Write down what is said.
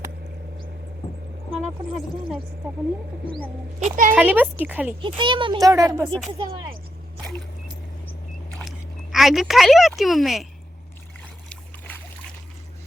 मला पण हात घालायचा होता, पण नाही का घालायला. इथं. खाली बस की खाली. इथं ये मम्मी. चौड्यावर बसा. इथं जवळ आहे. अगं, खाली वाक की मम्मी.